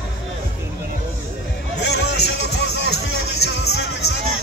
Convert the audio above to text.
Evo još jednom pozdrav Špijodića za Semik.